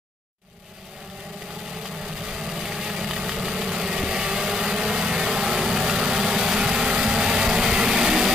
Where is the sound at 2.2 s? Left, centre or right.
Centre.